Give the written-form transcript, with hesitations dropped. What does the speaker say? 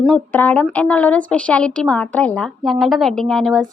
ഇന്ന് ഉത്രാടം എന്നുള്ളൊരു സ്പെഷ്യാലിറ്റി മാത്രമല്ല, ഞങ്ങളുടെ വെഡ്ഡിങ് ആനിവേഴ്സറി.